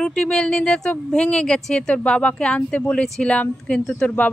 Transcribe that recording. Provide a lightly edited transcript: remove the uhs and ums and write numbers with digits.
রুটি বেলনিটা তো ভেঙে গেছে, তোর বাবাকে আনতে বলেছিলাম, কিন্তু তোর বাবা।